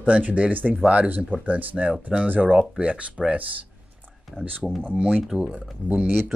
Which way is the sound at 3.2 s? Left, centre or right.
Centre.